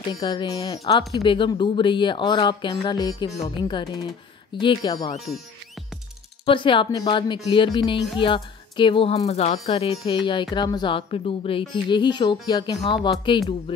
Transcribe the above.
कर रहे हैं, आपकी बेगम डूब रही है और आप कैमरा लेके व्लॉगिंग कर रहे हैं, ये क्या बात हुई। ऊपर से आपने बाद में क्लियर भी नहीं किया कि वो हम मजाक कर रहे थे या इकरा मजाक में डूब रही थी, यही शो किया कि हाँ वाकई डूब रही।